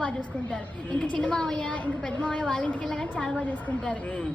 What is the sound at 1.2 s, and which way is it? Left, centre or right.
Speech, centre.